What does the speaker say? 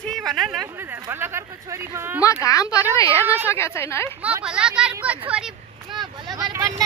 भन न, भल्लाघरको छोरी। म घाम परेर हेर्न सकेको छैन है। म भल्लाघरको छोरी, म भल्लाघर बन्न।